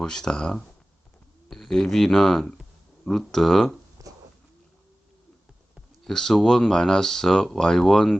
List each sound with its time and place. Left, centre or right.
0.0 s speech: centre
4.0 s a sound: right
6.1 s speech: centre